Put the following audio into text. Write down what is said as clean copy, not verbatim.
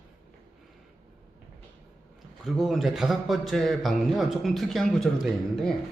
그리고 이제 다섯 번째 방은요, 조금 특이한 구조로 되어 있는데,